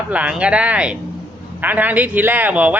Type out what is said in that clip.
หลังก็ได้ ทั้งที่ทีแรกบอกว่า